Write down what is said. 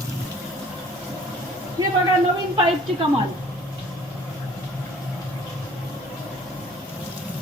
हे बघा नवीन पाईपची कमाल.